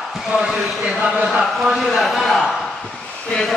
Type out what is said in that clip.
この周1.3秒差、この周ではまだ計測。